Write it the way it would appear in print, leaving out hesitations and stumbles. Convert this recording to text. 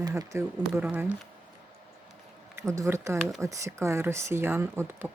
Негатив убираю. Одвертаю, відсікаю росіян від.